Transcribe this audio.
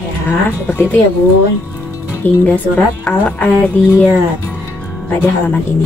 Ya, seperti itu ya Bun. Hingga surat Al-Adiyat pada halaman ini.